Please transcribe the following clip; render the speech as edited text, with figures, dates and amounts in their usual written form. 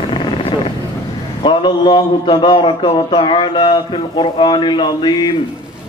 قال الله تبارك وتعالى في القرآن العظيم.